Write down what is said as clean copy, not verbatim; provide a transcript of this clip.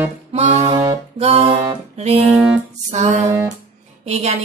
মা গা রে সা। এই গানে।